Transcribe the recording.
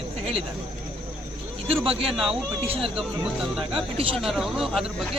ಅಂತ ಹೇಳಿದ್ದಾರೆ. ಇದ್ರ ಬಗ್ಗೆ ನಾವು ಪಿಟಿಷನರ್ ಗಮನಕ್ಕೂ ತಂದಾಗ ಪಿಟಿಷನರ್ ಅವರು ಅದ್ರ ಬಗ್ಗೆ.